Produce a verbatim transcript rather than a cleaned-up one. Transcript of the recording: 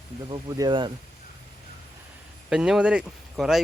ഇതിപ്പോൾ പുതിയതാണ്. അപ്പം ഇനി മുതൽ കുറേ.